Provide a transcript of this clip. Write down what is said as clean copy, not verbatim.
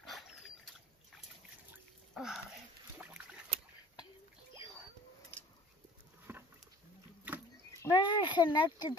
Better connected.